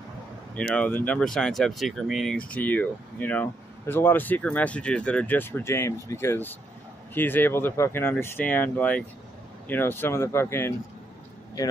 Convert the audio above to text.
You know, the number signs have secret meanings to you, you know. There's a lot of secret messages that are just for James because he's able to fucking understand, like, you know, some of the fucking, you